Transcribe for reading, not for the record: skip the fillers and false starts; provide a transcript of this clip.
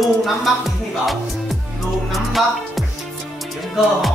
Luôn nắm bắt những hy vọng, luôn nắm bắt những cơ hội.